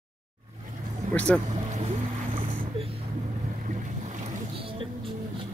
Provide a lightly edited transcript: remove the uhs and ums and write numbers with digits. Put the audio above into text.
Where's the?